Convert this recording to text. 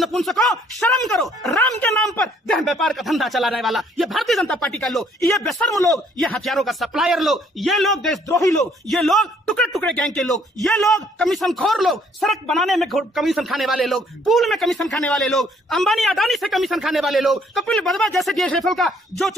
नपुंसको, शर्म करो। राम के नाम पर देह व्यापार का धंधा चलाने वाला ये भारतीय जनता पार्टी का लोग, ये बेशर्म लोग, ये हथियारों का सप्लायर लोग, ये लोग देशद्रोही लोग, ये लोग टुकड़े टुकड़े गैंग के लोग, ये लोग कमीशन खोर लोग, सड़क बनाने में कमीशन खाने वाले लोग, पुल में कमीशन खाने वाले लोग, अंबानी अडानी से कमीशन खाने वाले लोग, कपिल बधवा जैसे डीएफएल का जो।